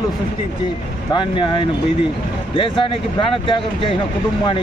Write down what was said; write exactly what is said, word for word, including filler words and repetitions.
సృష్టించి దాన్ని ఆయన ఇది దేశానికి ప్రాణత్యాగం చేసిన కుటుంబాన్ని.